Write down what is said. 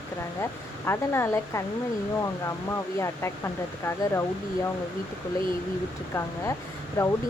இருக்கிறாங்க. அதனால் கண்மணியும் அவங்க அம்மாவையும் அட்டாக் பண்ணுறதுக்காக ரவுடியை அவங்க வீட்டுக்குள்ளே ஏவி விட்டுருக்காங்க. ரவுடி.